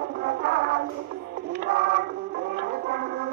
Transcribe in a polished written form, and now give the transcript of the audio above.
(no speech)